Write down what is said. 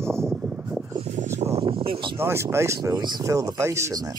It's got a nice base fill. You can feel the base in it.